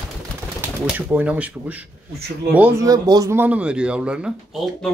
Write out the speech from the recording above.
Uçup oynamış bir kuş. Uçurulabilir. Boz ve boz dumanı mı veriyor yavrularına? Alt.